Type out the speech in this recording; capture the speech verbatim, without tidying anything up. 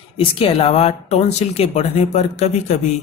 इसके अलावा टॉन्सिल के बढ़ने पर कभी-कभी।